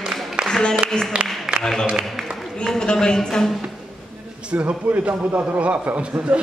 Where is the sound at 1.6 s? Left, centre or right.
Centre.